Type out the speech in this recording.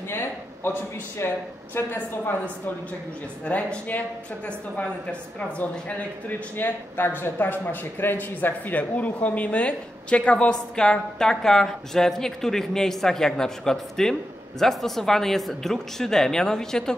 Oczywiście przetestowany stoliczek już jest ręcznie, przetestowany też sprawdzony elektrycznie, także taśma się kręci, za chwilę uruchomimy. Ciekawostka taka, że w niektórych miejscach, jak na przykład w tym, zastosowany jest druk 3D, mianowicie to